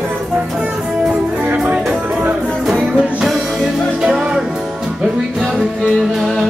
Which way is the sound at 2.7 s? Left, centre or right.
Centre.